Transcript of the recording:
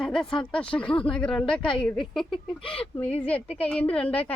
అదే సంతోషంగా నాకు రెండో కాయ ఇది. మీ చెట్టుకి అయ్యింది రెండో కాయ.